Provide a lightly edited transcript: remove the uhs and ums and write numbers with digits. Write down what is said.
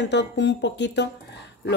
Un poquito.